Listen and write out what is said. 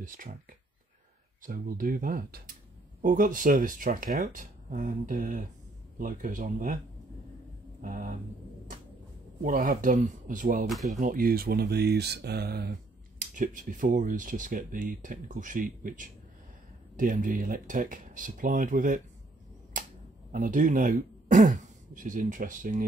Track. So we'll do that. Well, we've got the service track out and loco's on there. What I have done as well, because I've not used one of these chips before, is just get the technical sheet which DMG Electech supplied with it. And I do note, which is interesting,